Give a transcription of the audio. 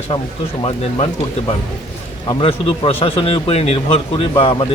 নেশামুক্ত সমাজ নির্মাণ করতে পারবো। আমরা শুধু প্রশাসনের উপরে নির্ভর করে বা আমাদের।